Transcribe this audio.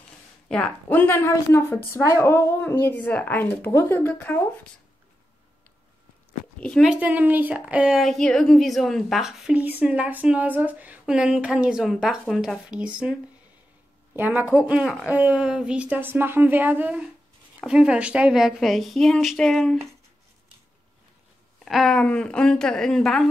Ja, und dann habe ich noch für 2 Euro mir diese eine Brücke gekauft. Ich möchte nämlich hier irgendwie so einen Bach fließen lassen oder so. Und dann kann hier so ein Bach runterfließen. Ja, mal gucken, wie ich das machen werde. Auf jeden Fall das Stellwerk werde ich hier hinstellen. Und den Bahnhof.